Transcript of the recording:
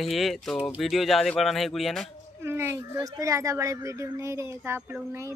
रहिए। तो वीडियो ज़्यादा बड़ा नहीं गुड़िया ना? नहीं दोस्तों, ज़्यादा बड़े वीडियो नहीं रहेगा, आप लोग नहीं।